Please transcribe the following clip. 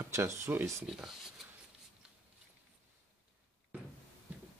합체할 수 있습니다.